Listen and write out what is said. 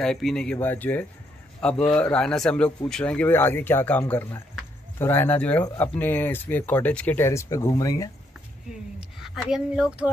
चाय पीने के बाद जो है अब रायना से हम लोग पूछ रहे हैं कि भाई आगे क्या काम करना है, तो रायना जो है अपने इस पे कॉटेज के टेरेस पे घूम रही हैं। अभी हम लोग थोड़ा।